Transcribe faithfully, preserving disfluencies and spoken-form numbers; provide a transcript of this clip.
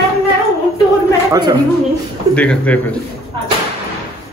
मैं हूँ टूर मैं अच्छा। हूँ। देख देख फिर।